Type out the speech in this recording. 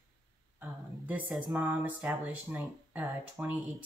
This says Mom established 2018.